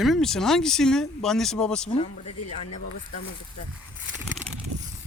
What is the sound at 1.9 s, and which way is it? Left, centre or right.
Speech, centre.